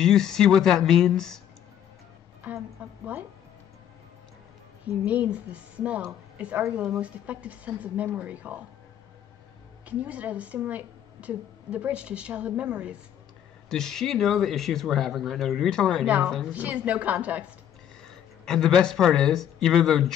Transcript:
Do you see what that means? What? He means the smell is arguably the most effective sense of memory recall. Can use it as a stimulate to the bridge to his childhood memories. Does she know the issues we're having right now? Did we tell her any things? No, she has no context. And the best part is, even though